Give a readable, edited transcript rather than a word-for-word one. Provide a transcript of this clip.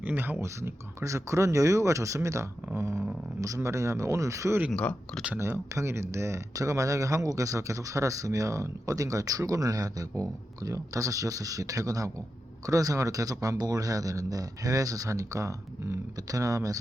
이미 하고 있으니까. 그래서 그런 여유가 좋습니다. 무슨 말이냐면 오늘 수요일인가? 그렇잖아요. 평일인데 제가 만약에 한국에서 계속 살았으면 어딘가에 출근을 해야 되고, 그죠? 5시, 6시에 퇴근하고 그런 생활을 계속 반복을 해야 되는데 해외에서 사니까 베트남에서.